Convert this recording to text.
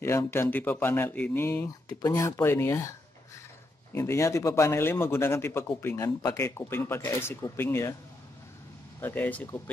Dan tipe panel ini tipenya apa ini ya? Intinya tipe panel ini menggunakan tipe kupingan, pakai kuping, pakai IC kuping ya. Pakai IC kuping.